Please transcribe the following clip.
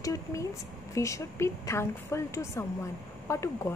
Gratitude means we should be thankful to someone or to God.